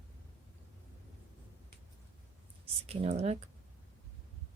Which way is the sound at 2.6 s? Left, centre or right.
Right.